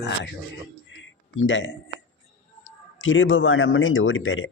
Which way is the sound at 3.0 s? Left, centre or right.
Left.